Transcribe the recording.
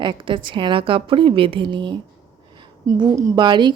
একটা ছেঁড়া কাপড়ে বেঁধে নিয়ে। বাড়ি।